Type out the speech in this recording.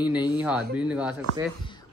नहीं, हाथ भी नहीं लगा सकते।